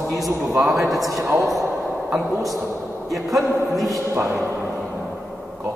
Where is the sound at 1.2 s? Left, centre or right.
Right.